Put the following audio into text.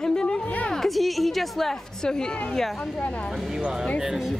Him dinner? Yeah. Because he just left, so he, yeah. I'm Brenna. I'm Eli. I'm Hannah's.